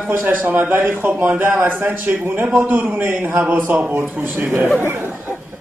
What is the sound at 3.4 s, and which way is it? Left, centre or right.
A man's voice, right.